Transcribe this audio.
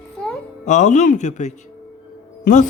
Ağlıyor mu köpek? Nasıl?